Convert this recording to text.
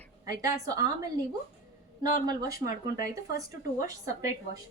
ಆಯ್ತಾ? ಸೊ ಆಮೇಲೆ ನೀವು ನಾರ್ಮಲ್ ವಾಶ್ ಮಾಡ್ಕೊಂಡ್ರೆ ಆಯ್ತು. First two wash separate wash.